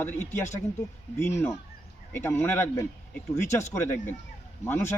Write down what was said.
আমাদের ইতিহাসটা কিন্তু ভিন্ন, এটা মনে রাখবেন, একটু রিসার্চ করে দেখবেন। মানুষ।